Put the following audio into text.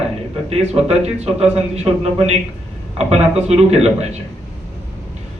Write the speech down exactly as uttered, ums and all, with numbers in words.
आहे, तर ते स्वतःचीच स्वतः संधी शोधणं पण एक आपण आता सुरू केलं पाहिजे.